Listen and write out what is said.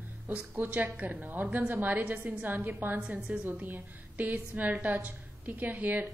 उसको चेक करना। ऑर्गन्स हमारे जैसे इंसान के 5 सेंसेस होती हैं, test, smell, touch, ठीक है, हेयर।